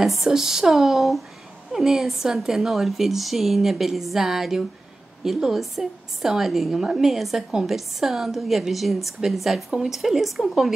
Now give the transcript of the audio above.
Começa o show. E nisso, Antenor, Virgínia, Belisário e Lúcia estão ali em uma mesa conversando. E a Virgínia diz que o Belisário ficou muito feliz com o convite.